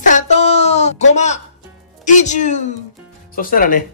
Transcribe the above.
砂糖、ごま、移住。そしたらね、